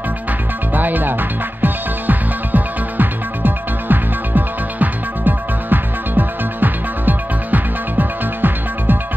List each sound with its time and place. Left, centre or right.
0.7 s music: right